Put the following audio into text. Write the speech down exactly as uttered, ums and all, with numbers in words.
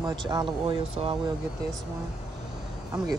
Much olive oil, so I will get this one. I'm gonna get